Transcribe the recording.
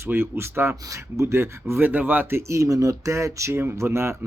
Свої уста буде видавати іменно те, чим вона.